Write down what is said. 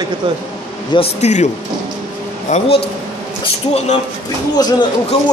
Это я стырил. А вот что нам предложено руководством.